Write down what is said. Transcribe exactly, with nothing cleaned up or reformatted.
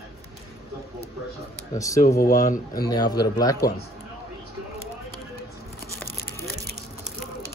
A silver one, and now I've got a black one.